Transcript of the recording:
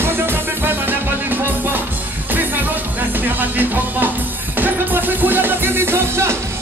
Come down on me prime and I got the fuck back. This a run, that's me at the top back. That's the boss we could have give me some shot.